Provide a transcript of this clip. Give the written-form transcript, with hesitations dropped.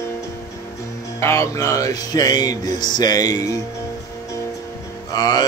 I'm not ashamed to say I